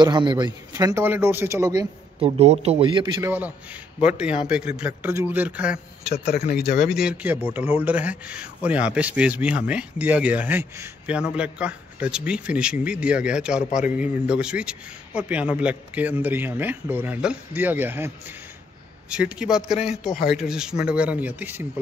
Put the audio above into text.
हमें भाई फ्रंट वाले डोर से चलोगे तो डोर तो वही है पिछले वाला, बट यहाँ पे एक रिफ्लेक्टर जरूर दे रखा है, छत्ता रखने की जगह भी दे रखी है, बोतल होल्डर है और यहाँ पे स्पेस भी हमें दिया गया है। पियानो ब्लैक का टच भी, फिनिशिंग भी दिया गया है। चारों पार विंडो के स्विच और पियानो ब्लैक के अंदर ही हमें डोर हैंडल दिया गया है। सीट की बात करें तो हाइट एडजस्टमेंट वगैरह नहीं आती, सिंपल।